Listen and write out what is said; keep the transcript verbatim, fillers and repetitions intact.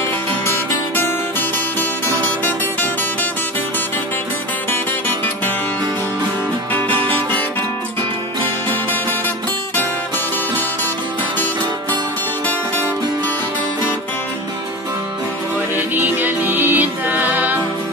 Moreninha linda.